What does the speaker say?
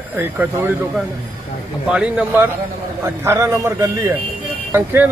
कचौड़ी दुकान है, बाड़ी नंबर 18 नंबर गली है। अंके।